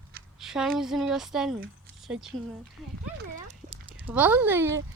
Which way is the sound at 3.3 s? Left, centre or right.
Centre.